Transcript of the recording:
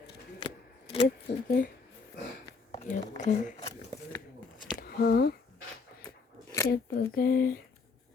예쁘게 이렇게 다 예쁘게.